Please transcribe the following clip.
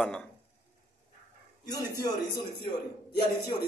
Hizo ni theory, hizo ni theory. Yeah, ni theory.